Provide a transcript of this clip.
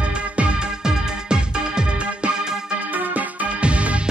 (no speech)